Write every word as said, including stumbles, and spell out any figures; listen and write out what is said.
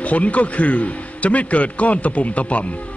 ผลก็คือจะไม่เกิดก้อนตะปุ่มตะป่ำ